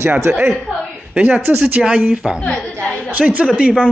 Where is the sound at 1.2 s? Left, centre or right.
Right.